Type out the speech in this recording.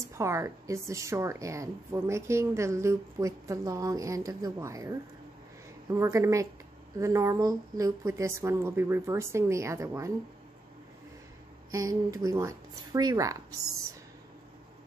Part is the short end. We're making the loop with the long end of the wire, and we're going to make the normal loop with this one. We'll be reversing the other one, and we want 3 wraps.